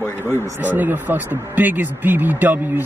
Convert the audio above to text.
Don't even start. This nigga fucks the biggest BBWs.